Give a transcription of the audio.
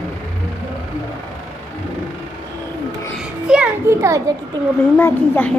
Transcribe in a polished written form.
Sí, amiguitos, yo aquí tengo mi maquillaje.